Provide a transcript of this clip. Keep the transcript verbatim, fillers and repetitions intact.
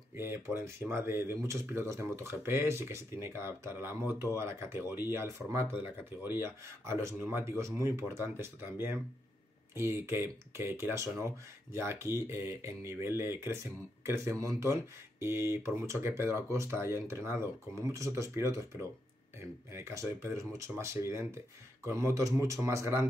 eh, por encima de, de muchos pilotos de MotoGP. Sí que se tiene que adaptar a la moto, a la categoría, al formato de la categoría, a los neumáticos, muy importante esto también. Y que, que quieras o no, ya aquí eh, el nivel eh, crece, crece un montón, y por mucho que Pedro Acosta haya entrenado, como muchos otros pilotos, pero en, en el caso de Pedro es mucho más evidente, con motos mucho más grandes,